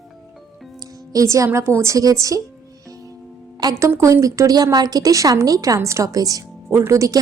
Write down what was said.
এই যে আমরা পৌঁছে গেছি একদম কুইন ভিক্টোরিয়া মার্কেটের সামনেই ট্রাম স্টপেজ। উল্টো দিকে।